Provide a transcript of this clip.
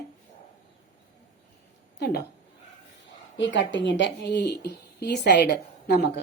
കണ്ടോ, ഈ കട്ടിങ്ങിന്റെ ഈ സൈഡ് നമുക്ക്.